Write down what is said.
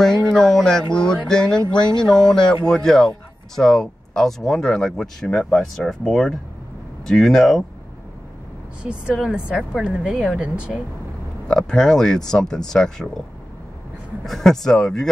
Raining on that wood, raining on that wood, yo. So I was wondering like what she meant by surfboard. Do you know? She stood on the surfboard in the video, didn't she? Apparently it's something sexual. So if you